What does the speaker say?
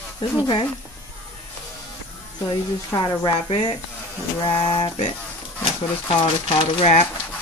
It's okay. So you just try to wrap it, wrap it. That's what it's called. It's called a wrap.